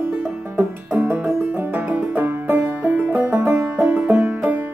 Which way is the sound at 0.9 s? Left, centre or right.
Right.